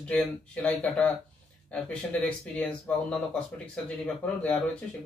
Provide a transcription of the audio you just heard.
Drain, সেলাই কাটা, পেশেন্টের এক্সপিরিয়েন্স বা অন্যান্য কসমেটিক সার্জারি ব্যাপারেও দেওয়া রয়েছে। সেগুলো।